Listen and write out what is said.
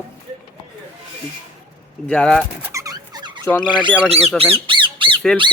যারা চন্দনা টিয়া পাখি খুঁজতেছেন, সেলফ।